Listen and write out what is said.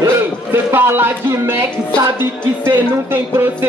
Ei, cê fala de Mac, sabe que cê não tem procedência.